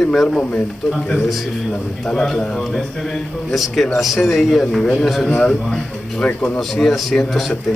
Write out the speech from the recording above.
Primer momento, que es fundamental aclararlo, es que la CDI a nivel nacional reconocía 170.